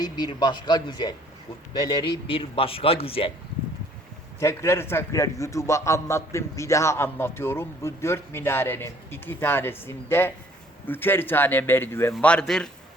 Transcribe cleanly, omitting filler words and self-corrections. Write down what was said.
Bir başka güzel, kubbeleri bir başka güzel. Tekrar tekrar YouTube'a anlattım, bir daha anlatıyorum. Bu dört minarenin iki tanesinde üçer tane merdiven vardır.